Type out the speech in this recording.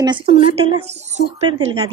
Se me hace como una tela súper delgadita.